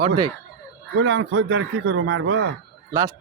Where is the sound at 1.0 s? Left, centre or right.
Right.